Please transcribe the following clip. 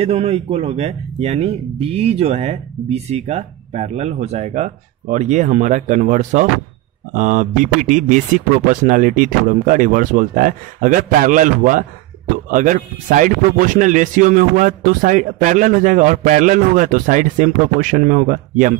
ये दोनों इक्वल हो गए, यानी BE जो है BC का पैरेलल हो जाएगा। और ये हमारा converse of BPT basic proportionality theorem का रिवर्स बोलता है। अगर पैरेलल हुआ तो, अगर side proportional ratio में हुआ तो साइड पैरेलल हो जाएगा, और पैरेलल होगा तो side same proportion में होगा। ये हम।